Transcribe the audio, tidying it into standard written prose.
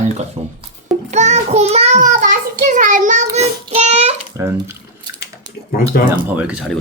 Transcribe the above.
하니까 좀. 오빠 고마워. 맛있게 잘 먹을게. 맛있다. 양파 왜 이렇게 잘 익었?